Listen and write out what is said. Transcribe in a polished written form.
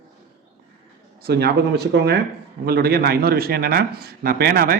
So ஞாபகம் வச்சுக்கோங்க உங்களுடைய. நான் இன்னொரு விஷயம் என்னென்னா, நான் பேனாவை